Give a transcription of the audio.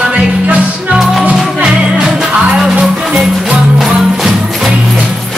Make a snowman, I'll help you make one, 1, 2, 3.